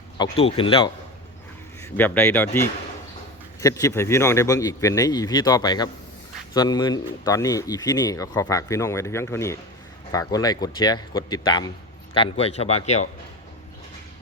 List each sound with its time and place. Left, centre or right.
0.2 s speech: left
1.8 s speech: centre; by 13.1 s left